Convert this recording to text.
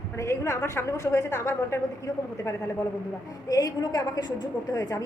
মানে এইগুলো আমার সামনে বসে হয়েছে, তো আমার মনটার মধ্যে কীরকম হতে পারে তাহলে বলো বন্ধুরা। এইগুলোকে আমাকে সহ্য করতে হয়েছে। আমি।